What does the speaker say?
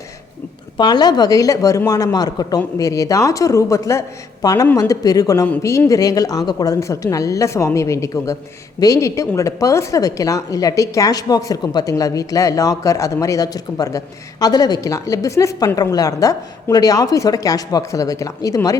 பல வகையில் வருமானமாக இருக்கட்டும், வேறு ஏதாச்சும் ரூபத்தில் பணம் வந்து பெருகணும், வீண் விரயங்கள் ஆகக்கூடாதுன்னு சொல்லிட்டு நல்ல சுவாமியை வேண்டிக்கோங்க. வேண்டிட்டு உங்களோட பர்ஸில் வைக்கலாம், இல்லாட்டி கேஷ் பாக்ஸ் இருக்கும் பார்த்தீங்களா வீட்டில், லாக்கர் அது மாதிரி ஏதாச்சும் இருக்கும் பாருங்கள், அதில் வைக்கலாம். இல்லை பிஸ்னஸ் பண்ணுறவங்களா இருந்தால் உங்களுடைய ஆஃபீஸோட கேஷ் பாக்ஸில் வைக்கலாம். இது மாதிரி.